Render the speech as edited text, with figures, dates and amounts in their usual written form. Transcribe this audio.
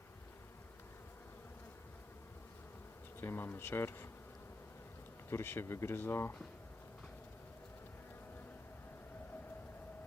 Tutaj mamy czerw, który się wygryza.